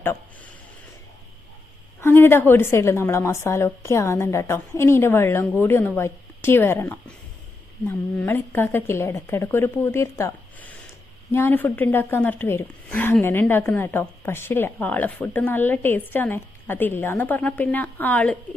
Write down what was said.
കേട്ടോ. അങ്ങനെ ഇതാ ഒരു സൈഡിൽ നമ്മളെ മസാല ഒക്കെ ആകുന്നുണ്ട് കേട്ടോ. ഇനി ഇതിന്റെ വെള്ളം കൂടി ഒന്ന് വറ്റി വരണം. നമ്മളിക്കാക്കില്ല ഇടയ്ക്കിടയ്ക്ക് ഒരു പൂതിയിരുത്താം, ഞാൻ ഫുഡ് ഉണ്ടാക്കാന്ന് പറഞ്ഞിട്ട് വരും, അങ്ങനെ ഉണ്ടാക്കുന്ന കേട്ടോ. പക്ഷേ ഇല്ല, ആളെ ഫുഡ് നല്ല ടേസ്റ്റാന്നേ. അതില്ലാന്ന് പറഞ്ഞാൽ പിന്നെ ആള്.